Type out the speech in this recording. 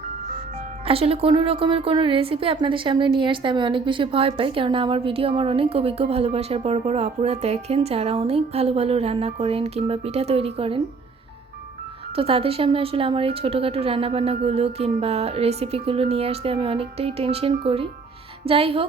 আসলে কোনো রকমের কোনো রেসিপি আপনাদের সামনে নিয়ে আসতে আমি অনেক বেশি ভয় পাই, কারণ আমার ভিডিও আমার অনেক অভিজ্ঞ ভালোবাসার বড় বড় আপুরা দেখেন, যারা অনেক ভালো ভালো রান্না করেন কিংবা পিঠা তৈরি করেন। তো তাদের সামনে আসলে আমার এই ছোটোখাটো রান্নাবান্নাগুলো কিংবা রেসিপিগুলো নিয়ে আসতে আমি অনেকটাই টেনশন করি। যাই হোক।